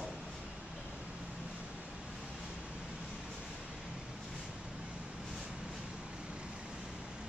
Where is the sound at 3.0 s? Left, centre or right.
Centre.